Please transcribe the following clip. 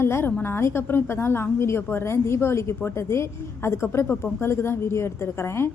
இல்லை, ரொம்ப நாளைக்கு அப்புறம் இப்போ தான் லாங் வீடியோ போடுறேன். தீபாவளிக்கு போட்டது, அதுக்கப்புறம் இப்போ பொங்கலுக்கு தான் வீடியோ எடுத்திருக்கிறேன்.